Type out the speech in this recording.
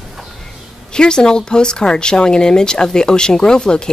Here's an old postcard showing an image of the Ocean Grove location.